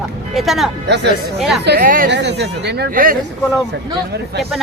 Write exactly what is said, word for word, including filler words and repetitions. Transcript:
ఎతను చెప్పండి.